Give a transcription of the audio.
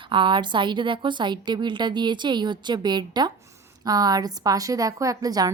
আর সাইডে দেখো সাইড টেবিলটা দিয়েছে, এই হচ্ছে বেডটা। আর পাশে দেখো একটা।